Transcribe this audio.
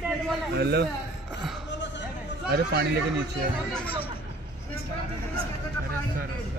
Hello, अरे पानी लेके नीचे है। अरे सर।